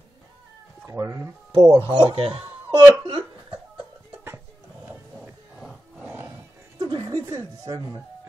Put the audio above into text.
Kolm. Pool HG. Tubli kritseldis on.